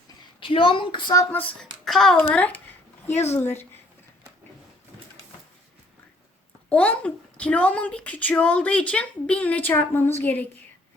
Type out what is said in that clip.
Kilo ohm'un kısaltması K olarak yazılır. Ohm, kilo ohm'un bir küçüğü olduğu için 1000 ile çarpmamız gerekiyor.